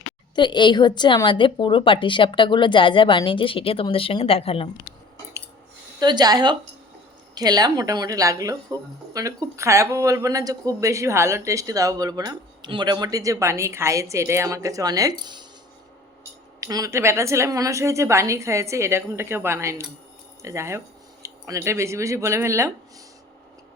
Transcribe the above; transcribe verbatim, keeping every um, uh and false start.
তো এই হচ্ছে আমাদের পুরো পাটিসাপটাগুলো যা যা বানিয়েছে সেটা তোমাদের সঙ্গে দেখালাম। তো যাই হোক, খেলাম, মোটামুটি লাগলো। খুব মানে খুব খারাপও বলবো না যে খুব বেশি ভালো টেস্টি, তাও বলবো না। মোটামুটি যে বানিয়ে খাইয়েছে এটাই আমার কাছে অনেক। আমার একটা বেটা ছেলে মানুষ হয়েছে বানিয়ে খাইয়েছে, এরকমটা কেউ বানায় না। তো যাই হোক, অনেকটা বেশি বেশি বলে ফেললাম।